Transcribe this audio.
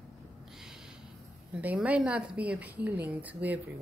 They may not be appealing to everyone.